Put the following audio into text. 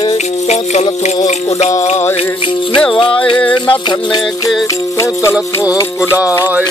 ڪوتل ٿو ڪڏائي، نوائي ناٿن کي ڪوتل ٿو ڪڏائي.